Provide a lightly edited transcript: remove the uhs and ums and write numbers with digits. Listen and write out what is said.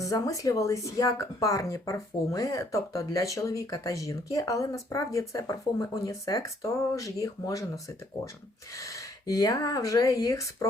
Замислювались як парні парфуми, тобто для чоловіка та жінки, але насправді це парфуми унісекс, тож їх може носити кожен. Я вже їх спробувала.